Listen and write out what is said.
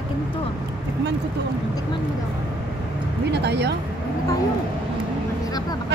Akin to. Tikman ko to. Tikman mo daw. Uwi na tayo? Uwi na tayo. Mahirap na. Baka.